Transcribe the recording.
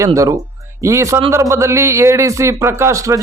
ಎಂದರು. ಈ ಸಂದರ್ಭದಲ್ಲಿ ಎಡಿಸಿ ಪ್ರಕಾಶ್.